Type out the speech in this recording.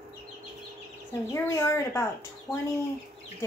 So here we are at about 20